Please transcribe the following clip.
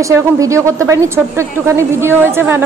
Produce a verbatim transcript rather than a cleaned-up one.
সেরকম ভিডিও করতে পারিনি, ছোট্ট একটুখানি ভিডিও হয়েছে। ম্যাডাম।